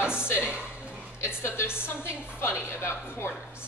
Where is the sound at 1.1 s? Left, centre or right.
Left.